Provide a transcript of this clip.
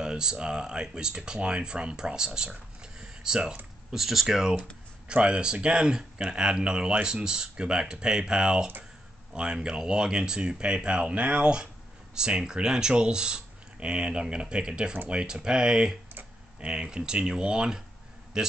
Because it was declined from processor. So let's just go try this again. Going to add another license, go back to PayPal. I'm going to log into PayPal now, same credentials, and I'm going to pick a different way to pay and continue on. This